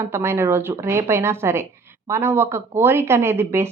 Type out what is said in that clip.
రోజు రేపైనా సరే మనం ఒక కోరిక అనేది.